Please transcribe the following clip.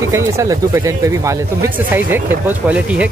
कहीं ऐसा लड्डू पैटर्न पे भी माल है, तो मिक्स साइज है, खेत बहुत क्वालिटी है।